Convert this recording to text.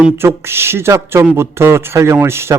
오른쪽 시작점부터 촬영을 시작.